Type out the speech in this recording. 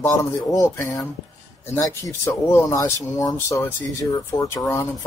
Bottom of the oil pan, and that keeps the oil nice and warm so it's easier for it to run and